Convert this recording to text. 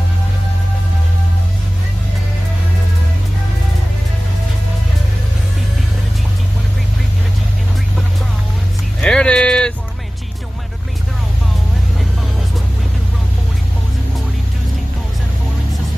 There it is.